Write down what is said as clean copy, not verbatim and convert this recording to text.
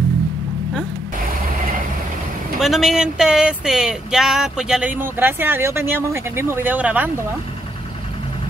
¿Ah? Bueno, mi gente, ya le dimos, gracias a Dios veníamos en el mismo video grabando, ¿va?